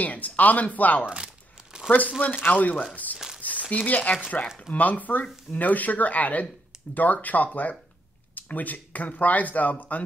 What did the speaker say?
Almond flour, crystalline allulose, stevia extract, monk fruit, no sugar added, dark chocolate, which comprised of